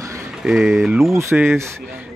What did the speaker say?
Luces.